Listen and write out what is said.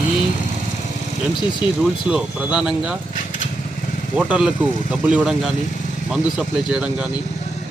ఈ ఎంసీసీ రూల్స్లో ప్రధానంగా ఓటర్లకు డబ్బులు ఇవ్వడం కానీ, మందు సప్లై చేయడం కానీ,